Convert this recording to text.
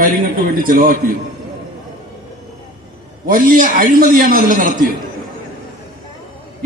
കാര്യങ്ങൾക്ക് വേണ്ടി ചെലവാക്കിയത്. വലിയ അഴിമതിയാണ് അതിൽ നടത്തിയത്.